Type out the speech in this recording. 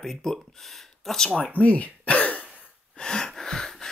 But that's like me.